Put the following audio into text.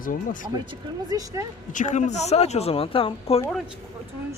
Olmaz ki. Ama içi kırmızı işte. İçi kırmızısı aç o zaman. Tamam koy. Orange, turuncu.